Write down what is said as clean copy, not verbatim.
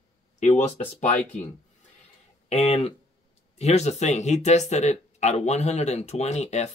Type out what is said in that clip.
It was spiking. And here's the thing, he tested it at 120